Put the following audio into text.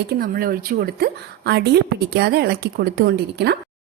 നമ്മൾ ഒഴിച്ചു കൊടുത്ത് അടിയിൽ പിടിക്കാതെ ഇളക്കി കൊടുത്തുകൊണ്ടിരിക്കണം.